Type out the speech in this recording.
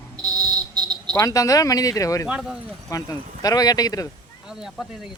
ಕೊಂಡ್ ತಂದ್ರೆ ಮನಿದೈತ್ರಿ ಹೋರಿ? ಕೊಂಡ್ ತಂದ್ರೆ ತರುವಾಗ ಎಟ್ಟಾಗಿತ್ರಿ ಅದು? ಅದು 75 ಆಗೈತಿ.